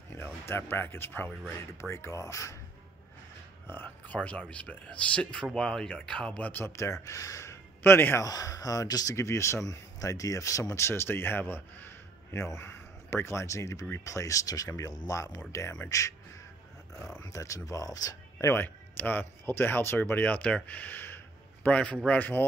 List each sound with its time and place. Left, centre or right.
0.1 s speech: left
3.6 s speech: left
6.6 s speech: left
8.2 s speech: left
9.1 s speech: left
17.2 s speech: left
18.5 s speech: left